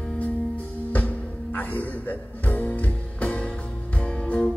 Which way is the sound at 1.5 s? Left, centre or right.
Left.